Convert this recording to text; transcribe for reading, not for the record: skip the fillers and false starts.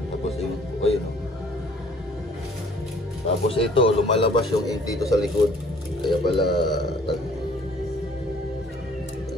Tapos yung, ayun oh. Tapos ito, lumalabas yung ink dito sa likod. Kaya pala.